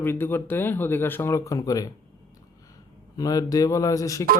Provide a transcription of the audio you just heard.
বৃদ্ধি করতে অধিকার সংরক্ষণ করে। 9-এর 2 বলা হয়েছে, শিক্ষা।